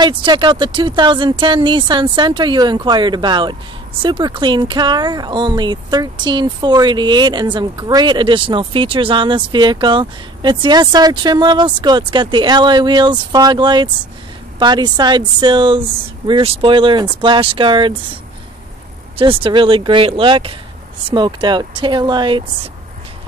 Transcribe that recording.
Let's check out the 2010 Nissan Sentra you inquired about. Super clean car, only 13,488, and some great additional features on this vehicle. It's the SR trim level, so it's got the alloy wheels, fog lights, body side sills, rear spoiler and splash guards. Just a really great look. Smoked out tail lights.